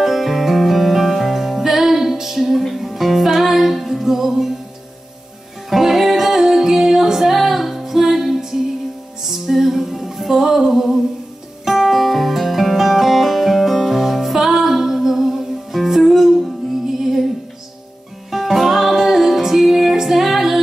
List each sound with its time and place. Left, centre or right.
0.0 s music: centre
5.7 s music: centre
18.3 s music: centre